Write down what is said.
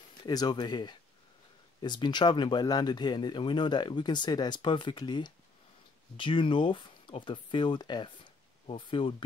is over here. It's been traveling, but it landed here, and we know that we can say that it's perfectly due north of the field F or field B.